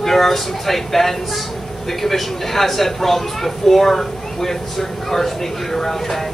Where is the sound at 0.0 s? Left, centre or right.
Centre.